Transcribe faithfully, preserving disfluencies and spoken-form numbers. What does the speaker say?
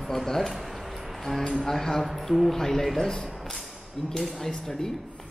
For that. And I have two highlighters in case I study.